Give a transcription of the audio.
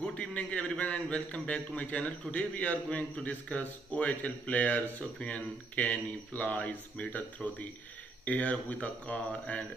Good evening everyone and welcome back to my channel. Today we are going to discuss OHL player Sofiane Kiyine flies meter through the air with a car and